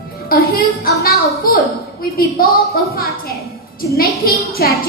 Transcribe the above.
A huge amount of food will be bought a fountain to making.